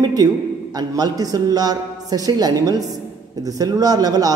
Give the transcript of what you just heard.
Primitive and multicellular sessile animals with the cellular level.